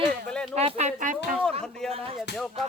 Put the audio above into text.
ไปเล่นนู่น ไปไปไปไป นู่นคนเดียวนะ อย่าเดี๋ยวกล้อง